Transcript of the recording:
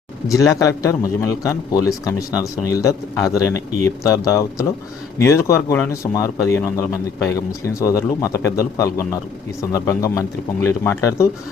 జిల్లా collector Muzammil Khan, police commissioner Sunil Dutt హాజరైన ఈ ఇఫ్తార్ దావత్లో నియోజకవర్గంలోని సుమారు 1500 మందికి పైగా ముస్లిం సోదరులు, మత పెద్దలు పాల్గొన్నారు. ఈ సందర్భంగా మంత్రి పొంగులేటి మాట్లాడుతూ,